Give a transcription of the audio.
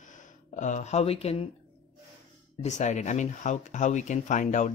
How we can decide it? I mean, how we can find out